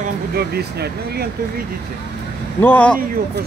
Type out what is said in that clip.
Вам буду объяснять. Ну, ленту видите? Ну, а Нее, пожалуйста.